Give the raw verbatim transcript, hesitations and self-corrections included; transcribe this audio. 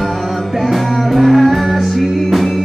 新しい。